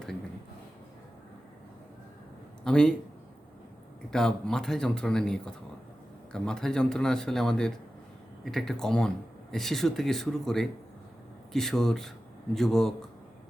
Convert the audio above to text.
থাকবেন। আমি একটা মাথায় যন্ত্রণা নিয়ে কথা বলব, কারণ মাথায় যন্ত্রণা আসলে আমাদের এটা একটা কমন, শিশু থেকে শুরু করে কিশোর, যুবক,